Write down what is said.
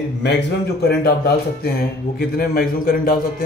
Maximum जो current आप डाल सकते हैं वो कितने मैक्सिमम करंट डाल सकते हैं?